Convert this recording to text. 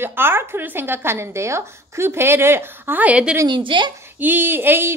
Ark를 생각하는데요. 그 배를 아, 애들은 이제 이 A,